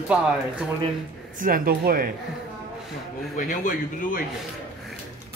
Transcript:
爸哎，怎么连自然都会？我每天喂鱼不是喂狗。